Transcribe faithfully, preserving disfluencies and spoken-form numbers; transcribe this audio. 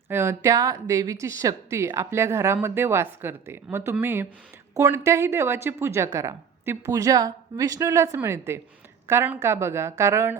त्या देवीची शक्ती आपल्या घरामध्ये वास करते. मग तुम्ही कोणत्याही देवाची पूजा करा, ती पूजा विष्णूलाच मिळते. कारण का बघा, कारण.